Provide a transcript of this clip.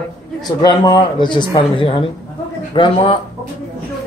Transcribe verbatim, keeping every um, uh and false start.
So Grandma, let's just put him here, honey. Grandma.